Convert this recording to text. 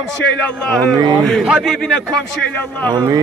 Komşu eyle Allah'ım. Amin. Habibine komşu eyle Allah'ım. Amin.